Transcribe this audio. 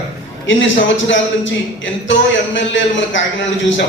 ఇన్ని సంవత్సరాల నుంచి ఎంతో ఎమ్మెల్యేలు మన కాకినాడలో చూసాం.